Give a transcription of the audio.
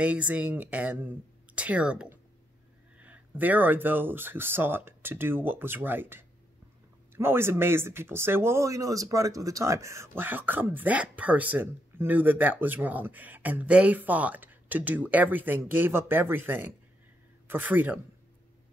Amazing and terrible, there are those who sought to do what was right. I'm always amazed that people say, well, you know, it's a product of the time. Well, how come that person knew that that was wrong and they fought to do everything, gave up everything for freedom?